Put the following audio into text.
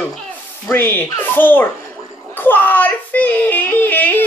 3, 4, Quad feed!